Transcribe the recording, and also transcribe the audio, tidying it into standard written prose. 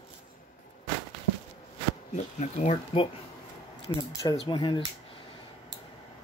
Nope, not gonna work. Well, I'm gonna try this one-handed.